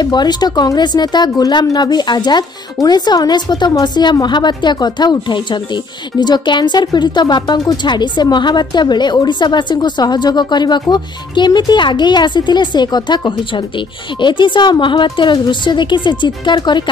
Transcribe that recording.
ବରିଷ୍ଠ କଂଗ୍ରେସ ନେତା ଗୁଲାମ ନବୀ ଆଜାଦ 1999 ମସିହା ମହାବାତ୍ୟା କଥା ଉଠାଇଛନ୍ତି। ନିଜ କ୍ୟାନ୍ସର ପୀଡ଼ିତ ବାପାଙ୍କୁ ଛାଡ଼ି ସେ ମହାବାତ୍ୟା ବେଳେ ଓଡ଼ିଶାବାସୀଙ୍କୁ ସହଯୋଗ କରିବାକୁ କେମିତି ଆଗେଇ ଆସିଥିଲେ ସେ କଥା କହିଛନ୍ତି। ଏଥିସହ ମହାବାତ୍ୟାର ଦୃଶ୍ୟ ଦେଖି ସେ ଚିତ୍କାର କରି।